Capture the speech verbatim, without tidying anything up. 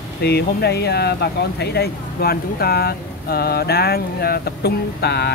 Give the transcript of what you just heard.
Thì hôm nay bà con thấy đây, đoàn chúng ta đang tập trung tại.